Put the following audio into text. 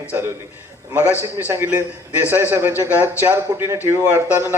चालवली. मगाशीच मी सांगितले, देसाई साहेबांच्या काळात 4 कोटीने ठेवी वाढताना.